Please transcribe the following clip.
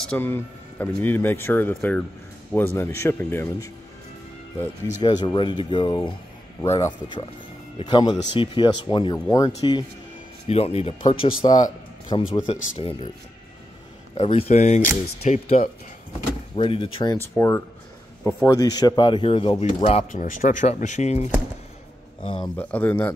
Them. I mean, you need to make sure that there wasn't any shipping damage, but these guys are ready to go right off the truck. They come with a CPS 1-year warranty. You don't need to purchase that. It comes with it standard. Everything is taped up, ready to transport. Before these ship out of here, they'll be wrapped in our stretch wrap machine. But other than that,